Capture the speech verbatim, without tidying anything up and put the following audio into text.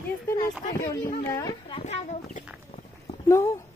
¿Y este no es tuyo, linda? No.